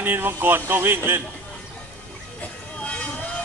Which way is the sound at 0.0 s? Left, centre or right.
Right.